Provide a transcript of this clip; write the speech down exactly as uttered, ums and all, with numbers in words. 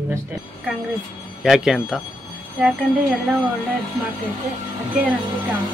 ಅಷ್ಟೇ. ಕಾಂಗ್ರೆಸ್. ಯಾಕೆ ಅಂತ? ಯಾಕಂದರೆ ಎಲ್ಲ ಒಳ್ಳೇದು ಮಾಡ್ತೈತೆ, ಅದಕ್ಕೆ ನಮಗೆ ಕಾಂಗ್ರೆಸ್.